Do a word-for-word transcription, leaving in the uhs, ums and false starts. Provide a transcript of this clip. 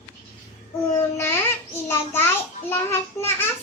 Una, ilagay lahat na.